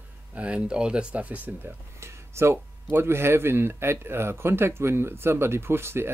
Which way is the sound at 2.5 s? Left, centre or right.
Right.